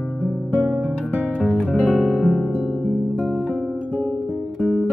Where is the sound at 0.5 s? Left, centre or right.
Left.